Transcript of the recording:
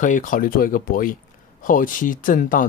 可以考虑做一个博弈，后期震荡。